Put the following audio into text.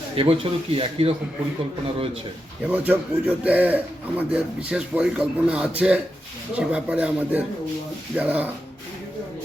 এবছরও কি একই রকম পরিকল্পনা রয়েছে? এবছর পুজোতে আমাদের বিশেষ পরিকল্পনা আছে। সে ব্যাপারে আমাদের যারা